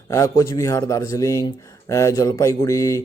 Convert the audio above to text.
Cooch Behar, Darjeeling, Jalpaiguri.